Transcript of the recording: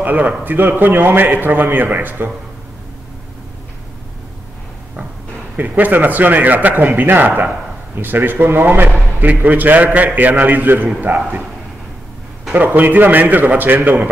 Allora ti do il cognome e trovami il resto. Quindi questa è un'azione in realtà combinata: inserisco il nome, clicco ricerca e analizzo i risultati. Però cognitivamente sto facendo.